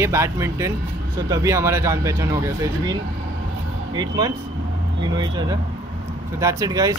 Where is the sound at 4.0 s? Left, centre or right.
Centre.